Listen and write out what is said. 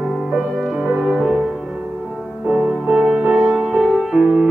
(no speech)